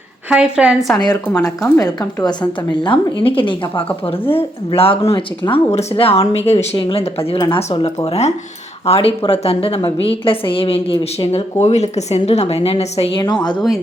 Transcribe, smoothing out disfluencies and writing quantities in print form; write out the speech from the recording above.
Hi friends, அனைவருக்கும் வணக்கம். Welcome to வசந்தம் இல்லம். இன்றைக்கி நீங்கள் பார்க்க போகிறது விலாக்னு வச்சுக்கலாம். ஒரு சில ஆன்மீக விஷயங்களும் இந்த பதிவில் நான் சொல்ல போகிறேன். ஆடிப்புறத்தன்று நம்ம வீட்டில் செய்ய வேண்டிய விஷயங்கள், கோவிலுக்கு சென்று நம்ம என்னென்ன செய்யணும், அதுவும்.